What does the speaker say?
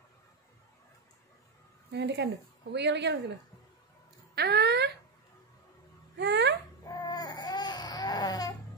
Ngendikan lho. Uyel-uyel gitu. Ah. Hah?